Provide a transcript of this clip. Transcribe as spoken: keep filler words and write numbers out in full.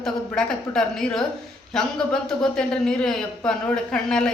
ತೆಗೆದು ಬಿಡಾಕತ್ಬಿಟ್ಟಾರ ನೀರು. ಹೆಂಗೆ ಬಂತು ಗೊತ್ತೇನ್ರಿ ನೀರು? ಯಪ್ಪ ನೋಡಿ ಕಣ್ಣೆಲ್ಲ.